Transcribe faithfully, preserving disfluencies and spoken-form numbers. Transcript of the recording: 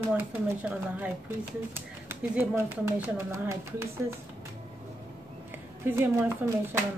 More information on the High Priestess. Please get more information on the High Priestess. Please get more information on